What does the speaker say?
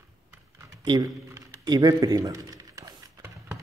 Y B'.